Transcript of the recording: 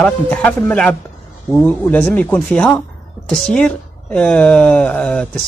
نتاعها في الملعب، ولازم يكون فيها تسيير.